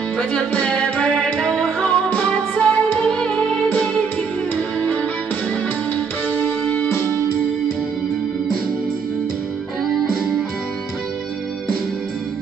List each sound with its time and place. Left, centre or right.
0.2 s music: centre
5.9 s music: left
6.9 s music: left